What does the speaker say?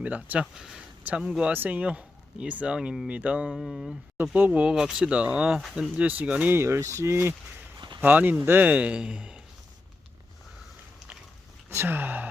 자, 참고하세요. 이상입니다. 또 보고 갑시다. 현재 시간이 10시 반인데, 자.